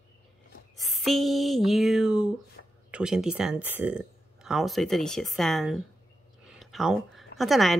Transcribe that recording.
See you 出现第三次，好，所以这里写3。好，那再来。